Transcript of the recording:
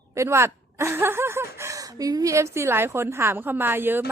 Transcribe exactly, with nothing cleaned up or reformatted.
เป็นหวัด มีพี่ FC หลายคนถามเข้ามาเยอะ